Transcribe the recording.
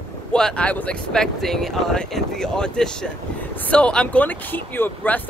what I was expecting in the audition. So I'm going to keep you abreast.